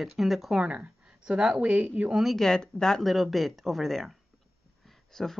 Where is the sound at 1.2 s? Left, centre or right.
Centre.